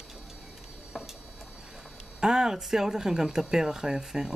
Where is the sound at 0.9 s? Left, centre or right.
Centre.